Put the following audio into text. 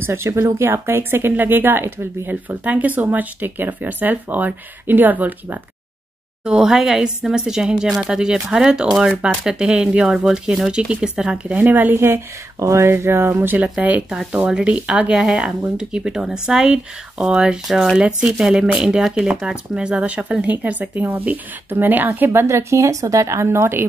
Searchable होगी, आपका एक सेकंड लगेगा, it will be helpful. Thank you so much, take care of yourself. और इंडिया और वर्ल्ड की बात। तो हाय गाइस, नमस्ते, जय हिंद, जय माता दी, जय भारत। और बात करते हैं इंडिया और वर्ल्ड की एनर्जी की किस तरह की रहने वाली है। और मुझे लगता है एक कार्ड तो ऑलरेडी आ गया है, I am going to keep it on a side. और let's see, पहले मैं इंडिया के लिए कार्ड्स मैं ज़्यादा शफल नहीं कर सकती हूँ अभी, तो मैंने आंखें बंद रखी हैं so that I am not.